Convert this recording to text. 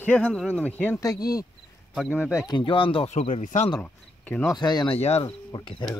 Jefe, ando trayendo mi gente aquí para que me pesquen. Yo ando supervisando, que no se vayan a hallar porque se